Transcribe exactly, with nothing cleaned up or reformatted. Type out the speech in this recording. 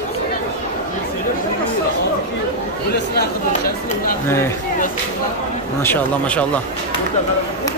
Masya Allah, Masya Allah.